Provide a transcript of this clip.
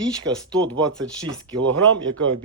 Пічка 126 кг, яка.